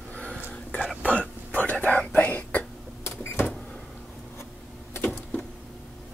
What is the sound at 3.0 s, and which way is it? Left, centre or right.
Power windows, left.